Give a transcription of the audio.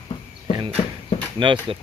And notice the